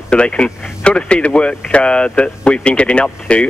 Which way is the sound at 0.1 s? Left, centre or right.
Left.